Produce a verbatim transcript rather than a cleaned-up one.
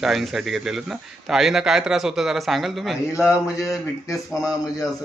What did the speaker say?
आईंसाठी घेतलेलं ना. तर आईंना काय त्रास होता जरा सांगाल तुम्ही? आईला म्हणजे विटनेसपणा, म्हणजे असं.